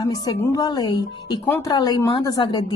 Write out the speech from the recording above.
Segundo a lei, e contra a lei mandas agredir.